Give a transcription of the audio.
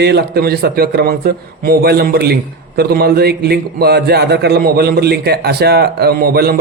लागतं म्हणजे सातव्या क्रमांकचं mobile number link. तर तुम्हाला जर एक लिंक, जे आधार कार्डला mobile number link आहे, अशा मोबाईल नंबर.